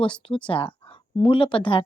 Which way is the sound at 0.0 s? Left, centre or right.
Left.